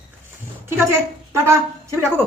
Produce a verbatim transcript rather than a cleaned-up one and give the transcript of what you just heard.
ঠিক আছে, টাটা, ছবি রাখো।